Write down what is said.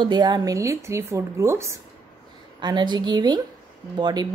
They are mainly three food groups: energy giving, body.